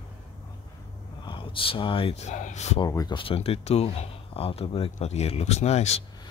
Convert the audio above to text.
Outside, 4 week of 22, outer break, but yeah, it looks nice.